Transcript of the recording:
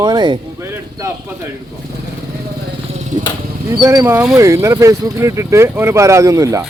ഓനെ ഇവനെ മാമു ഇന്നലെ ഫേസ്ബുക്കിൽ ഇട്ടിട്ട് ഓന് പരാതിയൊന്നുമില്ല.